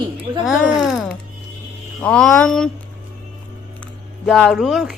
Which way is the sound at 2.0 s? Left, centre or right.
Centre.